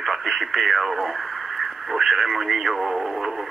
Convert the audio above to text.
Participé aux cérémonies,